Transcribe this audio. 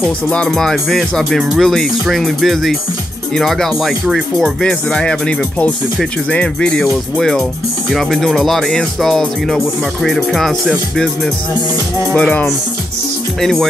Post a lot of my events. I've been really extremely busy. You know, I got like 3 or 4 events that I haven't even posted pictures and video as well. You know, I've been doing a lot of installs, you know, with my Creative Concepts business. But anyway,